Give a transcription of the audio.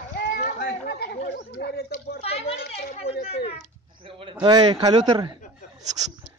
अय, खाली उतर.